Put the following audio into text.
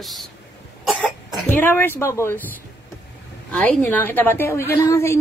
Mira, where's Bubbles? Ay, hindi na kita bate. Uwi ka na nga sa inyo.